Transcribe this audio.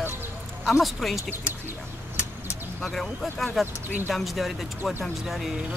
ამას უფრო ინსტინქტი ქვია. მაგრამ უკვე კარგად ტვინ დამჯდარი და ჭკუა დამჯდარი.